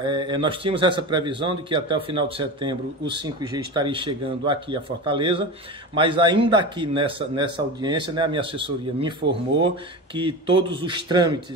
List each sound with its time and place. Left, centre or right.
0.0 s a man's voice: centre
9.2 s speech: right
10.1 s a man's voice: centre